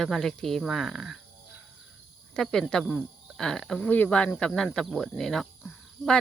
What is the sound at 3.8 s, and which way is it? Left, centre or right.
Speech, left.